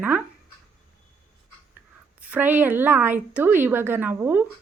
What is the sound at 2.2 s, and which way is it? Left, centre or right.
A woman's voice, centre.